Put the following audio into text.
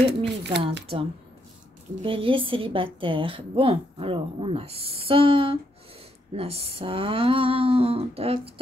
2020. Bélier célibataire. Bon, alors on a ça, on a ça, tac,